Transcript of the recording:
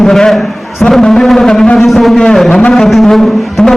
Sir, ಮೊನ್ನೆ ಕೂಡ ಕನ್ನಡ ರಾಜ್ಯೋತ್ಸವಕ್ಕೆ ನನ್ನ ಕರೆದಿದ್ರು. ತುಂಬಾ.